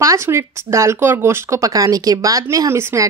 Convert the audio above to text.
5 minute दाल को और गोश्त को पकाने के बाद में हम इसमें ऐड